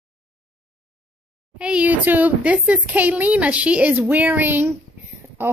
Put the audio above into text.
Hey YouTube, this is Kaylena. She is wearing a